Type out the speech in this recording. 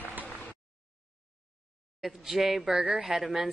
With Jay Berger, head of men's